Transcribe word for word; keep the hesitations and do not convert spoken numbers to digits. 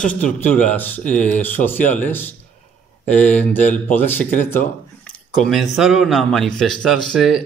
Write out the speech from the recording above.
Estructuras eh, sociales eh, del poder secreto comenzaron a manifestarse.